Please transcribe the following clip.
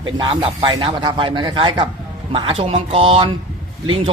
เป็นน้ำดับไฟน้ำปะทะไฟมันคล้ายๆกับหมาชงมังกร ลิงชง